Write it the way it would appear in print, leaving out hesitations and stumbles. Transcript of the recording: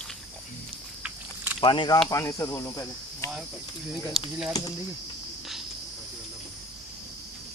पानी कहाँ? पानी से धो लूँ पहले। पीछे लगा।